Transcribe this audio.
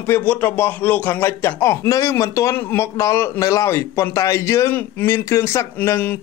ពាវុធរបស់លោកខាងលិចទាំងអស់នៅមិនទាន់មកដល់នៅឡើយ ប៉ុន្តែយើងមានគ្រឿងសឹកនិង